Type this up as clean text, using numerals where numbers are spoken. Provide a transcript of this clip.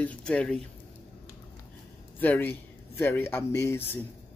Very, very, very amazing.